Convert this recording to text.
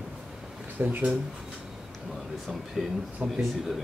Extension. There's some pain. Some pain. See the